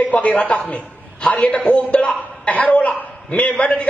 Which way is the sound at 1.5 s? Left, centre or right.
Left.